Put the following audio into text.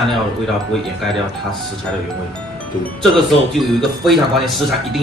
料的味道不会掩盖掉它食材的原味。对，这个时候就有一个非常关键，食材一定。